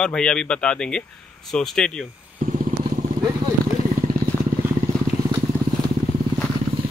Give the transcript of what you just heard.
और भैया भी बता देंगे। So stay tune.